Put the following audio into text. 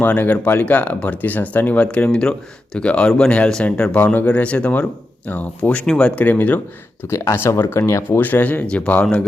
મહાનગરપાલિકા. ભરતી સંસ્થાની વાત કરીએ મિત્રો, તો કે urban health centre Bhavnagar રહેશે તમારું. પોસ્ટની વાત કરીએ મિત્રો, તો કે આશા વર્કરની આ પોસ્ટ રહેશે, જે ભાવનગર.